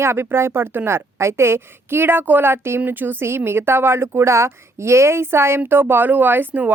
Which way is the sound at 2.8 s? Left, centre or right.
Right.